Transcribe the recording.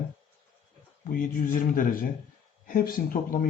Bu 720 derece. Hepsinin toplamı.